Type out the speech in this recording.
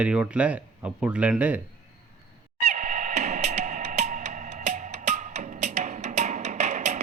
ரோட்டில் அப்புட்லேண்டு.